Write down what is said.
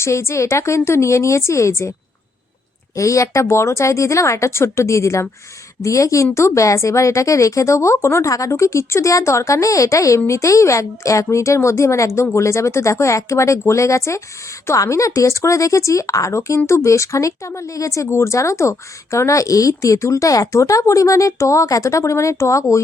সেই যে এটা কিন্তু নিয়ে নিয়েছি, এই যে এই একটা বড় চাই দিয়ে দিলাম আর একটা ছোট্ট দিয়ে দিলাম, দিয়ে কিন্তু ব্যাস এবার এটাকে রেখে দেবো। কোনো ঢাকাঢুকি কিচ্ছু দেওয়ার দরকার নেই, এটা এমনিতেই এক মিনিটের মধ্যে মানে একদম গলে যাবে। তো দেখো একেবারে গলে গেছে। তো আমি না টেস্ট করে দেখেছি, আরও কিন্তু বেশ খানিকটা আমার লেগেছে গুড়, জানো তো, কেননা এই তেঁতুলটা এতটা পরিমাণে টক, এতটা পরিমাণে টক, ওই।